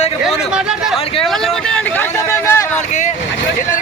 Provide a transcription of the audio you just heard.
వాళ్ళకి.